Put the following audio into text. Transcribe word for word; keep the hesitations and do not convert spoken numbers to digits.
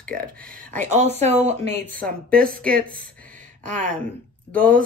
Good. I also made some biscuits. Um, those